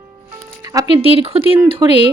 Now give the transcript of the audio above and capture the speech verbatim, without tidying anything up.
আপনি দীর্ঘদিন ধরে।